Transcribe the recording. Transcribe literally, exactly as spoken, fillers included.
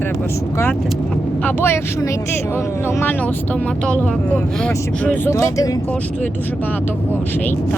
Треба шукати. Або якщо знайти що, нормального стоматолога, ко- Е, Гроші щось беруть зробити добрі. Коштує дуже багато грошей.